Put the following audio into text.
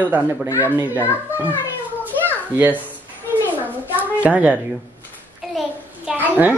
उतारने पड़ेंगे, अब नहीं जाना। यस, कहाँ जा रही हो? हैं?